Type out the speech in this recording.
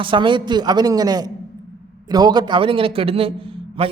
സമയത്ത് അവനിങ്ങനെ കിടന്ന്.